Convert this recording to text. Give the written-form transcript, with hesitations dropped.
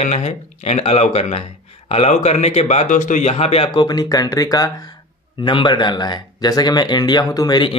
करना है and allow करना है। अलाउ करने के बाद दोस्तों यहाँ पे आपको अपनी कंट्री का नंबर डालना है। जैसे कि मैं इंडिया हूँ तो मेरी।